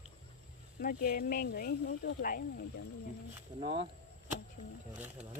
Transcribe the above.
Nó chơi men người nó tuốt lấy này cho nó.